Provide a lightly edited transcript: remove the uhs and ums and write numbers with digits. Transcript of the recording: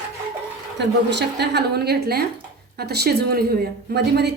तर बघू शकता, हलवून घेतलंय. आता शिजवून घेऊया. मध्ये मध्ये.